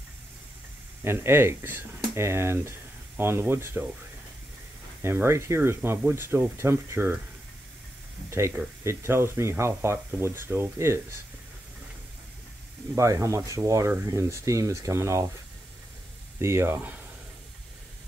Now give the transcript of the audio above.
And eggs, and on the wood stove. And right here is my wood stove temperature taker. It tells me how hot the wood stove is by how much water and steam is coming off the